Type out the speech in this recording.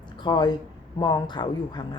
คอยมองเขาอยู่ห่าง